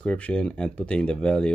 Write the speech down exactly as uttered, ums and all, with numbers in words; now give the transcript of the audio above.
Description and putting the value.